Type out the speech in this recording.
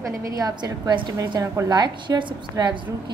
पहले मेरी आपसे रिक्वेस्ट है, मेरे चैनल को like, share, subscribe ज़रूर।